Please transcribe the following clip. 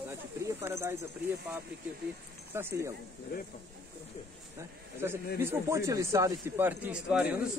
Znači prije paradajza, prije paprike, prije... Šta se jelo? Ne? Mi smo počeli saditi par tih stvari, onda su